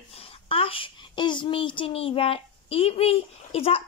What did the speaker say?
Ash is meeting Eevee. Eevee is at